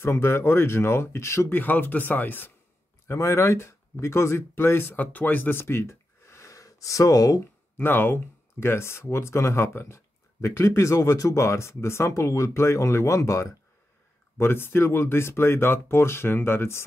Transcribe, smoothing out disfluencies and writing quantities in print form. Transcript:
From the original, it should be half the size. Am I right? Because it plays at twice the speed. So now guess what's gonna happen. The clip is over 2 bars, the sample will play only 1 bar, but it still will display that portion that it's